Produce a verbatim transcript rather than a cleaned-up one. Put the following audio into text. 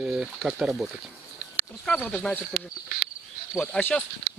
Как-то работать. Розказувати, знаєте, як. Вот. А сейчас.